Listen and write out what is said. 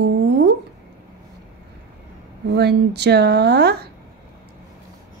52।